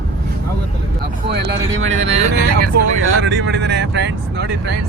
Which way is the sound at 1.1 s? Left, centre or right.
Right.